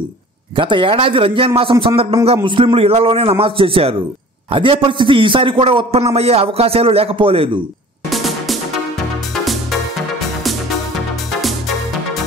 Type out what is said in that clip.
గత ఏడాది రంజాన్ మాసం సందర్భంగా ముస్లింలు ఇళ్లలోనే నమాజ్ చేశారు. అదే పరిస్థితి ఈసారి కూడా ఉత్పన్నమయ్యే అవకాశాలు లేకపోలేదు.